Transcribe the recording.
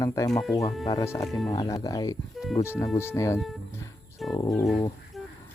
Lang tayo makuha para sa ating mga alaga ay goods na goods na yon. So